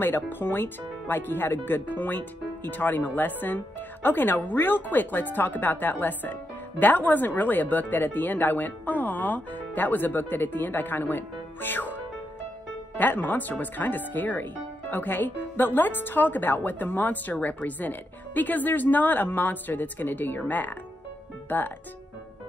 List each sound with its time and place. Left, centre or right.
0.0 s speech: left